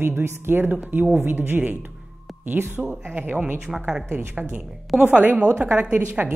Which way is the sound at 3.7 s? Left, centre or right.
Centre.